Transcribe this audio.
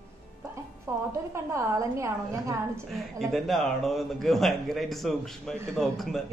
ഫോട്ടോയിൽ കണ്ട ആളെന്നെയാണോ ഞാൻ കാണിച്ചത്? ഇതന്നെ ആണോ എന്നൊക്കെ ഭയങ്കരമായിട്ട് സൂക്ഷ്മമായിട്ട് നോക്കുന്ന.